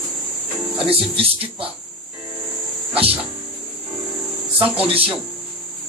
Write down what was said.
Ça ne se discute pas. Lâche-la. Sans condition.